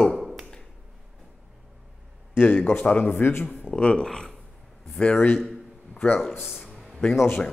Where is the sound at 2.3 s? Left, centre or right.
Left.